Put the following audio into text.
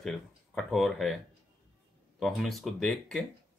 फिर कठोर है, तो हम इसको देख के।